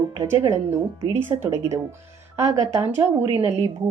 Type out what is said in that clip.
ಪ್ರಜೆಗಳನ್ನು ಪೀಡಿಸತೊಡಗಿದವು. ಆಗ ತಾಂಜಾವೂರಿನಲ್ಲಿ.